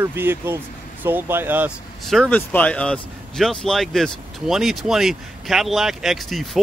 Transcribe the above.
Vehicles sold by us, serviced by us, just like this 2020 Cadillac XT4.